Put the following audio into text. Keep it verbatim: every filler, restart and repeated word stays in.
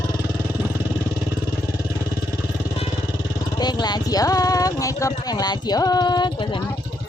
แป้งลาจีออกไงก็แป้งลาจีออกว่าซั่น.